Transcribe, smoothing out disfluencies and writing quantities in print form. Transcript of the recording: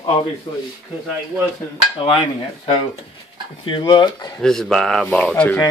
Obviously, because I wasn't aligning it. So if you look, This is my eyeball too.